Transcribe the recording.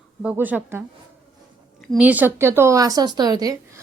बघू शकता, मी शक्यतो असंच तळते.